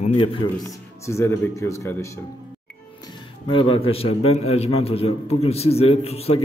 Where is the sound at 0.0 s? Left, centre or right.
Left.